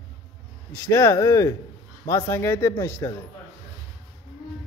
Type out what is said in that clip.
Ishla, ey. Men senga aytyapman, ishla deb.